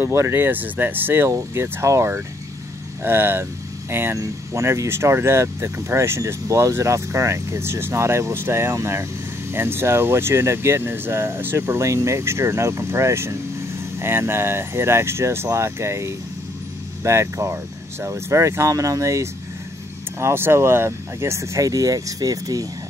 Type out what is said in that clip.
What it is is that seal gets hard, and whenever you start it up, the compression just blows it off the crank. It's just not able to stay on there. And so what you end up getting is a super lean mixture, no compression, and it acts just like a bad carb. So it's very common on these. Also, I guess the KDX50.